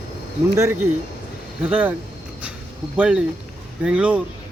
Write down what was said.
Mundargi, Gadag, Hubballi, Bengaluru.